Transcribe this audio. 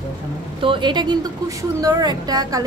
তো এটা কিন্তু খুব সুন্দর একটা।